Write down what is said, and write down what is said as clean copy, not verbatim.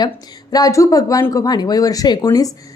राजू भगवान गव्हाणे, वय वर्ष 19.